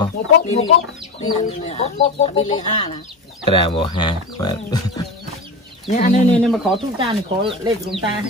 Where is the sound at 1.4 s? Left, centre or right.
Centre.